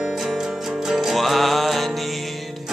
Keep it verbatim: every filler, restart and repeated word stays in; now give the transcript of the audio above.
Oh, I need.